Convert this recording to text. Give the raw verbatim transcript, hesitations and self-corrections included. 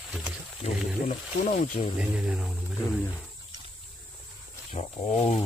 여기서? 내년에? 여기서 또, 나, 또 나오죠. 내년에 나오는 거죠? 그럼요. 자, 어우.